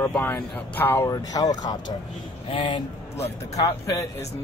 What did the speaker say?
Turbine powered helicopter. And look, the cockpit is